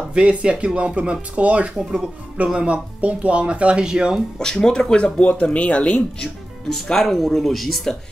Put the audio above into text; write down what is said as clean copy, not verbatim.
Ver se aquilo é um problema psicológico, um problema pontual naquela região. Acho que uma outra coisa boa também, além de buscar um urologista,